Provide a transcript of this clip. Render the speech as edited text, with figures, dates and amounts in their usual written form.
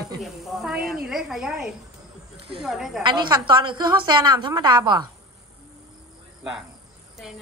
ใส่นี่เลยค่ะยาย สุดยอดเลยจ้ะ อันนี้ขั้นตอนก็คือเฮาแช่น้ำธรรมดาบ่ ล้าง